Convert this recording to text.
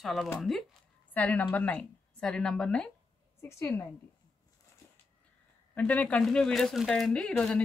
చాలా బాగుంది. Saree number 9, saree number 9, 1690. వెంటనే కంటిన్యూ వీడియోస్ ఉంటాయండి. ఈరోజు అన్ని.